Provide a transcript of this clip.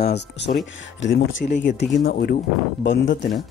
രതിമൂർച്ചയിലേക്ക് എത്തിക്കുന്ന ഒരു ബന്ധത്തിന്.